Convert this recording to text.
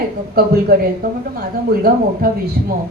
कबूल करेल? तो म्हणतो, माझा मुलगा मोठा भीष्म.